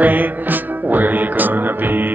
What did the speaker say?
Where you gonna be?